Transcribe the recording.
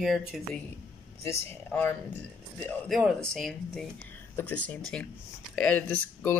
Here to this arm, they are the same. They look the same thing. I added this golden.